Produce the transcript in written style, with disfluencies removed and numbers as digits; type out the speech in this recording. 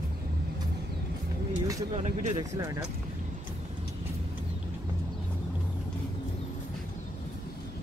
আমি ইউটিউবে অনেক ভিডিও দেখছিলাম এটা।